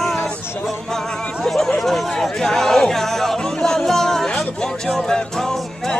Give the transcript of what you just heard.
Roma, Gaga, ooh la la, want your bad romance.